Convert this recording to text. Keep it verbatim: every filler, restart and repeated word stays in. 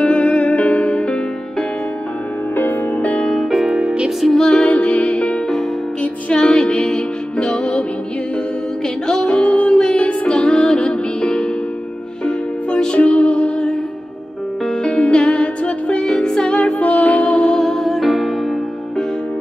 Keep smiling, keep shining, knowing you can always count on me. For sure, that's what friends are for.